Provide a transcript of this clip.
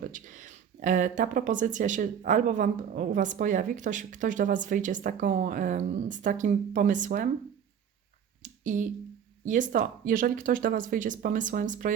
Ta propozycja się albo u Was pojawi, ktoś do Was wyjdzie z takim pomysłem i jest to, jeżeli ktoś do Was wyjdzie z pomysłem, z projektem,